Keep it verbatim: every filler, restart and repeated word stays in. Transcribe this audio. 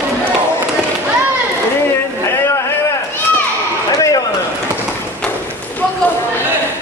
Heja, heja! Heja, Johanna!